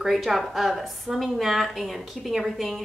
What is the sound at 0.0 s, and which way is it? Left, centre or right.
Speech, centre.